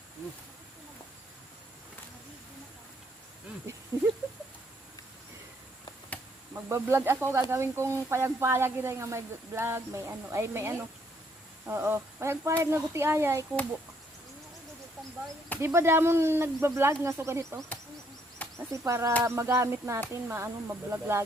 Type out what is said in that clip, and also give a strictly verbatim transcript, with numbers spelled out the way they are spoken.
Magba-vlog ako, gagawin kong payag-payag yun nga may vlog, may ano, ay may ano. Oo, payag-payag nga guti ayay, kubo. Di ba damon nagba-vlog nga sugad ito? Kasi para magamit natin, maano, ma-vlog lagi.